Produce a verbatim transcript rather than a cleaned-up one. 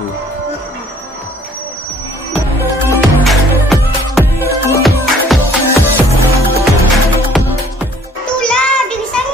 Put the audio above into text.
Itulah, dia.